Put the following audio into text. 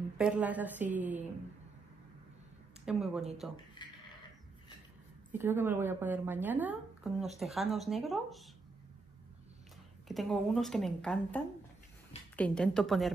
Perlas así. Es muy bonito. Y creo que me lo voy a poner mañana con unos tejanos negros. Que tengo unos que me encantan. Que intento poner.